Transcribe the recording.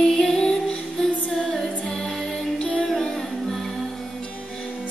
Infant so tender and mild.